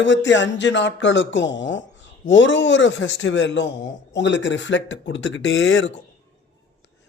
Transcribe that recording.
65 நாட்களுக்கும் ஒரு ஒரு ஃபெஸ்டிவலும் உங்களுக்கு ரிஃப்ளெக்ட் கொடுத்துக்கிட்டே இருக்கும்.